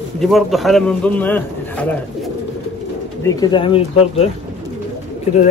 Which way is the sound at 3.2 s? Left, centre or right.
Centre.